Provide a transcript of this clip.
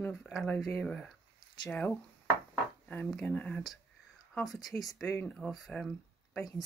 Of aloe vera gel. I'm going to add half a teaspoon of baking